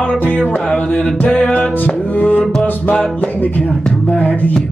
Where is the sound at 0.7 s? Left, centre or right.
Left.